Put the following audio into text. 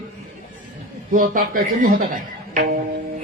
तुझा ताप काय कमी होता काय?